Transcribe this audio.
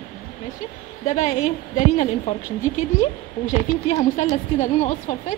ماشي. ده بقى إيه؟ ده renal infarction، دي kidney وشايفين فيها مثلث كده لونه أصفر فاتح.